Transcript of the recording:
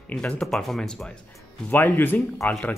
in terms of the performance wise while using Ultra.